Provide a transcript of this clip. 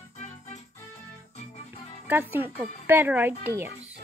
Gotta think of better ideas.